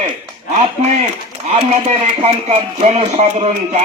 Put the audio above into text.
আপনি আপনাদের এখানকার জনসাধারণ।